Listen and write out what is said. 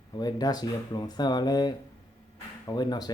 အဝဲဒါစီအပလုံသၢအီၤလၢ အဝဲနီၢ်စဲ